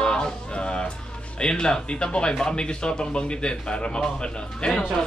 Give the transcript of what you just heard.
Ayun lang, Tita Bukay, baka may gusto ka pang banggitin para ano. Eh,